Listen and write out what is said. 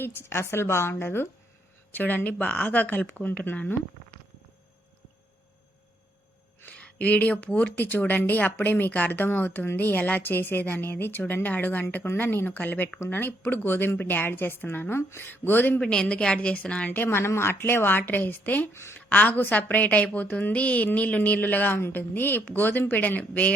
అసలు బాగుండదు. చూడండి, బాగా కలుపుకుంటున్నాను. వీడియో పూర్తి చూడండి, అప్పుడే మీకు అర్థమవుతుంది ఎలా చేసేది అనేది. చూడండి, అడుగు అంటకుండా నేను కలబెట్టుకుంటాను. ఇప్పుడు గోధుమ పిండి యాడ్ చేస్తున్నాను. గోధుమ పిండి ఎందుకు యాడ్ చేస్తున్నాను అంటే, మనం అట్లే వాటర్ వేస్తే ఆకు సపరేట్ అయిపోతుంది, నీళ్ళు నీళ్ళుగా ఉంటుంది. గోధుమ పిండి.